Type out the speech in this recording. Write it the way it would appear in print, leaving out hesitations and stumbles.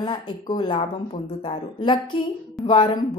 ఎక్కువ లాభం పొందుతారు. లక్కీ వారం.